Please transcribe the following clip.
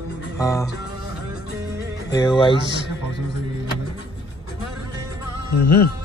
हाँ, hey guys.